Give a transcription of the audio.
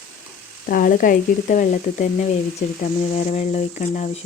താള് കഴുകിയെടുത്ത വെള്ളത്തിൽ തന്നെ വേവിച്ചെടുത്താൽ മതി, വേറെ വെള്ളം ഒഴിക്കേണ്ട ആവശ്യം.